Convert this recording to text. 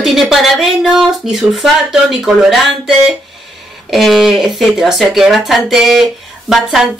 No tiene parabenos, ni sulfato, ni colorante, etcétera. O sea que es bastante, bastante.